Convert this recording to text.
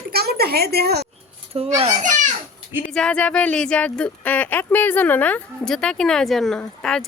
কামড় হ্যাঁ দেহ। লিজা যাবে, লিজার এক মেয়ের জন্য না, জুতা কেনার জন্য তার।